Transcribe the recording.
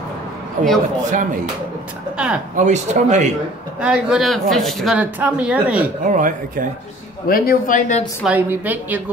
Oh, what, a tummy? Ah. Oh, his tummy. You got a fish has got a tummy, hasn't he? All right, okay. When you find that slimy bit, you go.